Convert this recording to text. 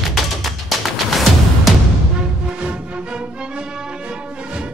(no speech)